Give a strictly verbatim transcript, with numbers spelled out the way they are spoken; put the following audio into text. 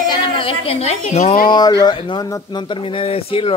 Es que no es que No, lo, no, no, no terminé de decirlo.